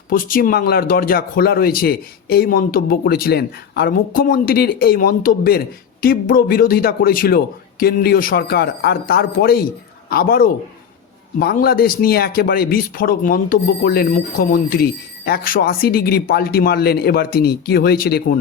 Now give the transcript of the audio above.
পশ্চিমবাংলার দরজা খোলা রয়েছে, এই মন্তব্য করেছিলেন। আর মুখ্যমন্ত্রীর এই মন্তব্যের তীব্র বিরোধিতা করেছিল কেন্দ্রীয় সরকার। আর তারপরেই আবারও বাংলাদেশ নিয়ে একেবারে বিস্ফোরক মন্তব্য করলেন মুখ্যমন্ত্রী। 180 ডিগ্রি পাল্টি মারলেন এবার তিনি। কি হয়েছে দেখুন।